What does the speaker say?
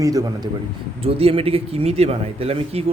কিমিতে বানাতে পারি। যদি আমি এটাকে কিমিতে বানাই, তাহলে আমি কী?